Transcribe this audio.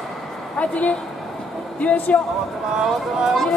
はい、次ディフェンスしよう。